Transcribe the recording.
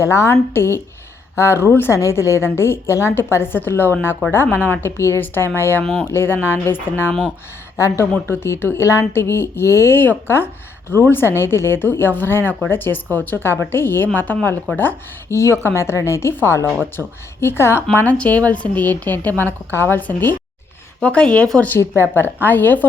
ఎలాంటి రూల్స్ అనేది లేదండి. ఎలాంటి పరిస్థితుల్లో ఉన్నా కూడా మనం అంటే పీరియడ్స్ టైం అయ్యాము, లేదా నాన్ వెజ్ తిన్నాము, అంటు ముట్టు తీటు ఇలాంటివి ఏ యొక్క రూల్స్ అనేది లేదు. ఎవరైనా కూడా చేసుకోవచ్చు. కాబట్టి ఏ మతం వాళ్ళు కూడా ఈ యొక్క మెథడ్ అనేది ఫాలో అవ్వచ్చు. ఇక మనం చేయవలసింది ఏంటి అంటే మనకు కావాల్సింది ఒక A4 sheet paper. ఆ A4